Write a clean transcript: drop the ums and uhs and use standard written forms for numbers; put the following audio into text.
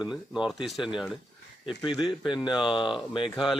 North east തന്നെയാണ്. ഇപ്പോൾ ഇത് പിന്നെ മേഘാലയ.